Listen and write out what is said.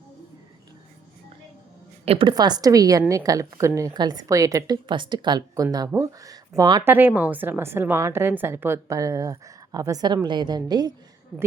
ఇప్పుడు ఫస్ట్ ఇవన్నీ కలిసిపోయేటట్టు ఫస్ట్ కలుపుకుందాము. వాటర్ ఏం అవసరం, అసలు వాటర్ ఏం అవసరం లేదండి.